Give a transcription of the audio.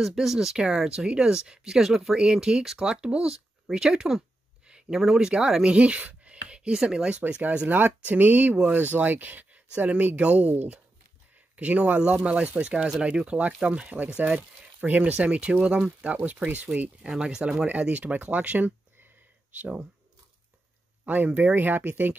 His business card. So he does, if you guys are looking for antiques, collectibles, reach out to him. You never know what he's got. I mean, he sent me license plates, guys, and that to me was like sending me gold. Because you know I love my license plates, guys, and I do collect them. Like I said, for him to send me two of them, that was pretty sweet. And like I said, I'm going to add these to my collection. So I am very happy. Thank